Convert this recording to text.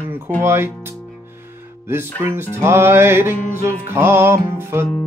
quite. This brings tidings of comfort.